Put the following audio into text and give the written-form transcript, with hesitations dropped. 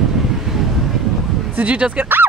Did you just get...